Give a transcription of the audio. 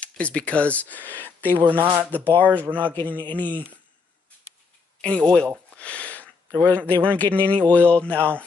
is because the bars were not getting any oil. They weren't getting any oil. Now,